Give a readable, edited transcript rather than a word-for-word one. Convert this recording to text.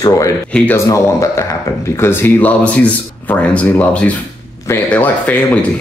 He does not want that to happen because he loves his friends and he loves his family. They're like family to him.